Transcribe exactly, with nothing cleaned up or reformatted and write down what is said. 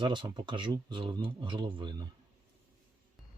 Зараз вам покажу заливну горловину.